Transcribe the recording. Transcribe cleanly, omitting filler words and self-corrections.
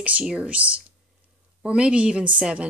Years, or maybe even 7.